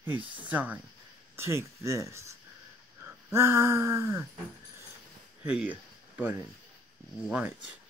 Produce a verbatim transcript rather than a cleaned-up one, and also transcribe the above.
Hey, Sai, take this. Ah! Hey, Button, what?